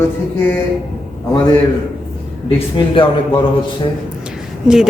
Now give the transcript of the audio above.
থেকে আমাদের ডিস্ক মিলটা অনেক বড় হচ্ছে। জি।